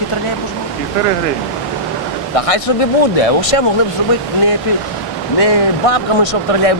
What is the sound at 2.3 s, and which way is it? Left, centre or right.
Speech, left.